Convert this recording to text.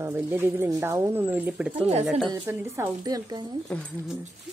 വലിയ രീതിയിൽ ഉണ്ടാവുമെന്നൊന്നും വലിയ പിടുത്തൊന്നുമില്ല കേട്ടോ. ഇപ്പൊ നിന്റെ സൗണ്ട് കേൾക്കാൻ.